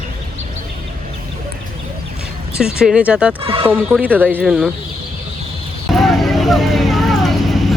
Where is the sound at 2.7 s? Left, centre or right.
Centre.